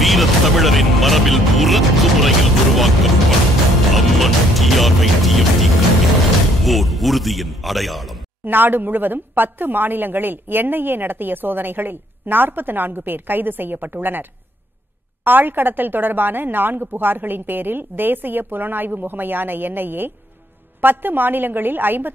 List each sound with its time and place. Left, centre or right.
0.0 s music: centre
6.6 s speech: centre
8.5 s a woman's voice: right
15.2 s a woman's voice: right